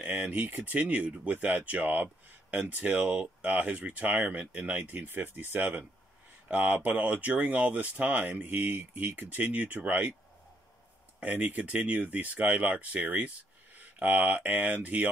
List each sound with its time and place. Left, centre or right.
0.0 s speech: right
11.1 s speech: right